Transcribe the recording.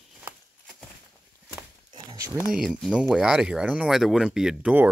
There's really no way out of here. I don't know why there wouldn't be a door.